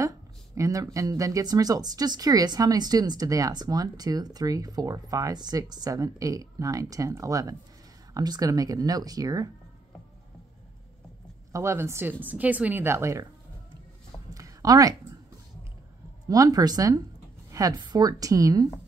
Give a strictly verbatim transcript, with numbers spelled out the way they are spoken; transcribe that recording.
And, the, and then get some results. Just curious, how many students did they ask? one, two, three, four, five, six, seven, eight, nine, ten, eleven. I'm just gonna make a note here. eleven students, in case we need that later. All right. One person had fourteen.